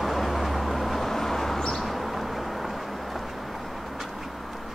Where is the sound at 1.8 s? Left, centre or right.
Centre.